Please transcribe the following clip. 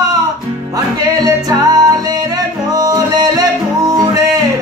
পাটেল চালের বলে।